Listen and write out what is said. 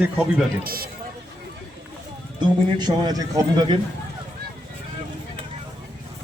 খ বিভাগের 2 মিনিট সময় আছে খ বিভাগের।